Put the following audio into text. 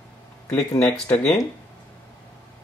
Click next again.